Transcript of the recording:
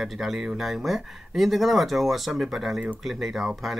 Data လေးကိုလှမ်းယူမယ်။အရင်သင်ခန်းစာမှာကျွန်တော်က submit button လေးကို click နှိပ်တာကိုဖမ်း။